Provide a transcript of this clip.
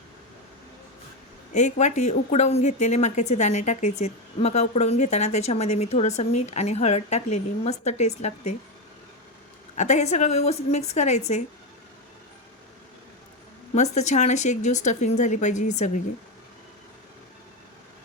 एक वाटी उकडवून घेतलेले मक्याचे दाणे टाकायचे. मका उकडवून घेताना त्याच्यामध्ये मी थोडंसं मीठ आणि हळद टाकलेली, मस्त टेस्ट लागते. आता हे सगळं व्यवस्थित मिक्स करायचे. मस्त छान अशी एक ज्यूस स्टफिंग झाली पाहिजे ही सगळी.